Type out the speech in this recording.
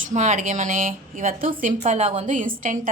ಅಡುಗೆ ಮನೆ. ಇವತ್ತು ಸಿಂಪಲ್ ಆಗಿ ಒಂದು ಇನ್ಸ್ಟೆಂಟ್.